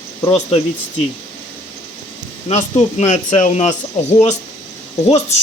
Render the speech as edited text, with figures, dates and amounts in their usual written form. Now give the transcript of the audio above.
Просто відстій. Наступне це у нас ГОСТ. ГОСТ.